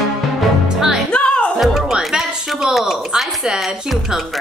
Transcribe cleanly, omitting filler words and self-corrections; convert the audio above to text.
Time. No! Number 1, vegetables. I said cucumber.